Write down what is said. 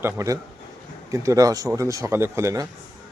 একটা হোটেল, কিন্তু এটা হোটেল সকালে খোলে না।